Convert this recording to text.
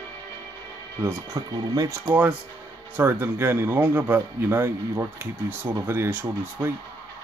There was a quick little match, guys. Sorry it didn't go any longer, but you know, you like to keep these sort of videos short and sweet.